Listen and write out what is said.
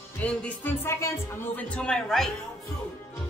In these 10 seconds, I'm moving to my right.